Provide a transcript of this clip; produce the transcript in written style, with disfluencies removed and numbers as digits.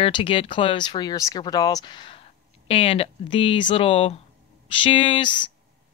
To get clothes for your Skipper dolls. And these little shoes.